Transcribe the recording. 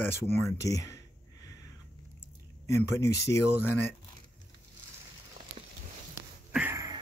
Best warranty. And put new seals in it.